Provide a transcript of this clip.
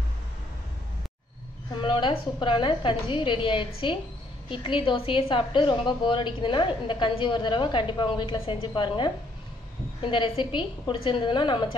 நம்மளோட சூப்பரான கஞ்சி ரெடி ஆயிடுச்சு. இட்லி தோசையே சாப்பிட்டு ரொம்ப போர் அடிக்குதுன்னா இந்த கஞ்சி ஒரு தடவை கண்டிப்பாக உங்கள் வீட்டில் செஞ்சு பாருங்கள். இந்த ரெசிபி பிடிச்சிருந்ததுன்னா நம்ம